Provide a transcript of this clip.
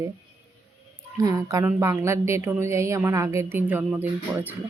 হ্যাঁ, কারণ বাংলার ডেট অনুযায়ী আমার আগের দিন জন্মদিন পড়েছিল।